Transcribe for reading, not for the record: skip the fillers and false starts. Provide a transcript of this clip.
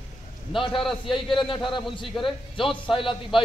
न अठा रा सीआई करे, न अठा रा मुंशी करे, जांच सायलाती बाई।